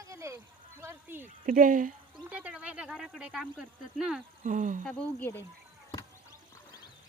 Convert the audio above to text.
गेले वरती. किती? तुमच्या तडवायला घराकडे काम करतात ना. त्या भाऊ गेले.